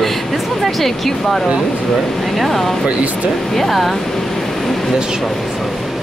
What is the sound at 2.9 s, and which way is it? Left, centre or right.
Speech, right.